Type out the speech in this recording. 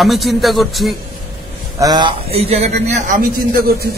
আমি চিন্তা করছি এই জায়গাটা নিয়ে, আমি চিন্তা করছি।